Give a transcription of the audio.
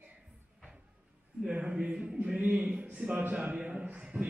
There have been many Sivacharyas,